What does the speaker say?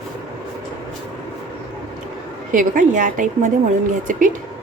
हे बघा, या टाईपमध्ये मळून घ्यायचं पीठ.